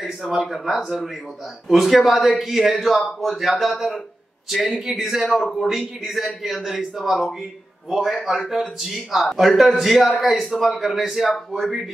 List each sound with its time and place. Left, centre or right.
0.2 s speech: centre
0.5 s a man's voice: centre
7.2 s a man's voice: centre
7.9 s a man's voice: centre